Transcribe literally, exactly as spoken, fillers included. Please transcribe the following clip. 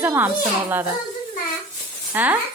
Hamısını onları. Öldüm mən. Hə?